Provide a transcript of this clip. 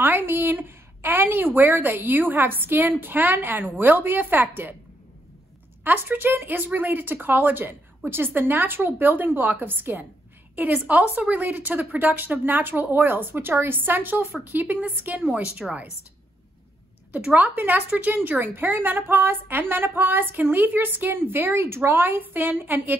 I mean, anywhere that you have skin can and will be affected. Estrogen is related to collagen, which is the natural building block of skin. It is also related to the production of natural oils, which are essential for keeping the skin moisturized. The drop in estrogen during perimenopause and menopause can leave your skin very dry, thin, and itchy.